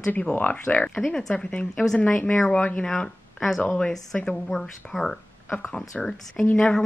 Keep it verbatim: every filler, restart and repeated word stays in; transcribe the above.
to people watch there. I think that's everything. It was a nightmare walking out, as always. It's like the worst part of concerts, and you never